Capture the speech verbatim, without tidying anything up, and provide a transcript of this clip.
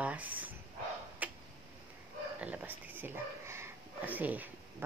Lalabas din sila. Kasi